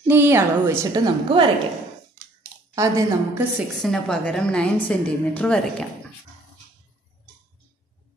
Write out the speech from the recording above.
ഇനി ഈ അളവ് വെച്ചിട്ട് നമുക്ക് വരയ്ക്കാം. ആദ്യം നമുക്ക് 6-ന് പകരം 9 സെൻറ്റിമീറ്റർ വരയ്ക്കാം.